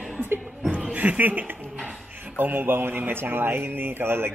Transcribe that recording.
Oh, mau bangun image yang lain nih kalau lagi.